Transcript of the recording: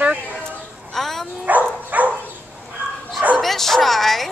She's a bit shy.